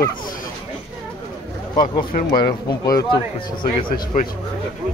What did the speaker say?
Fac o filmare, pun pe YouTube și să găsești pe aici.